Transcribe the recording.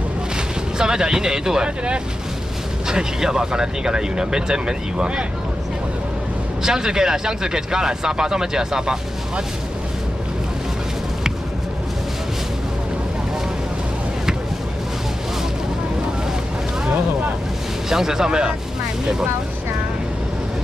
上面食银的一度的，这鱼仔肉干焦甜，干焦油尔，免煎免油啊。箱子给来，箱子给一家来，300上面食300。箱子上面啊。买面包箱。